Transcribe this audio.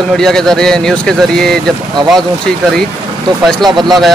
Media के ज़रिए, news के ज़रिए जब आवाज़ ऊंची करी तो फैसला बदला गया।